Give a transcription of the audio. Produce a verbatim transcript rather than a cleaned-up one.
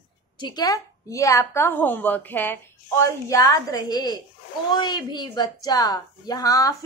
ठीक है, ये आपका होमवर्क है। और याद रहे, कोई भी बच्चा यहाँ।